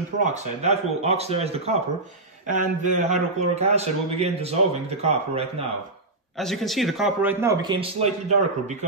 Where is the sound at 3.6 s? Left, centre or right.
Centre.